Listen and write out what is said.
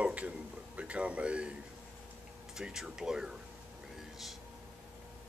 Can become a feature player. I mean, he's